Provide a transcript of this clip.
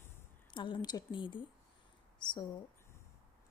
అల్లం చట్నీ ఇది. సో.